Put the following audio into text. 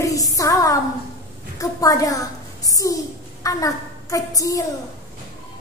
Beri salam kepada si anak kecil.